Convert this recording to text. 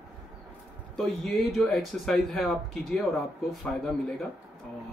तो ये जो एक्सरसाइज है आप कीजिए और आपको फ़ायदा मिलेगा। और